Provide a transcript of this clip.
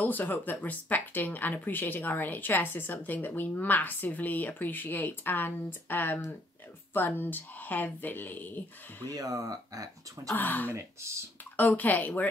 Also hope that respecting and appreciating our NHS is something that we massively appreciate and fund heavily. We are at 29 minutes. Okay, we're